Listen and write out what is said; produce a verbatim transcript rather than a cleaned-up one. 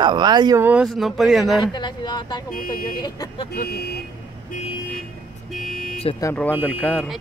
Caballo, vos, no podía andar. La ciudad va a estar como estoy yo. Se están robando el carro.